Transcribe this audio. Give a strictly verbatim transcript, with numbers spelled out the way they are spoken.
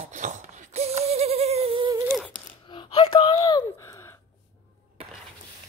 I got him!